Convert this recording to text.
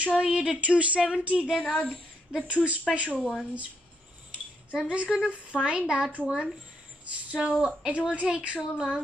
Show you the 270, then the two special ones. So I'm just gonna find that one. So it will take so long.